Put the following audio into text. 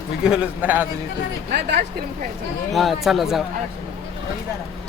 मी गेलोच नाही अजून इथे. नाही तर आईस्क्रीम खायचं. हा, चला जाऊ.